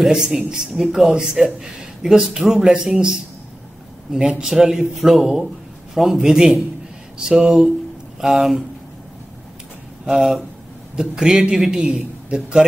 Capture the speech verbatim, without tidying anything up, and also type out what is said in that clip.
Blessings, because because true blessings naturally flow from within. So um, uh, the creativity, the courage.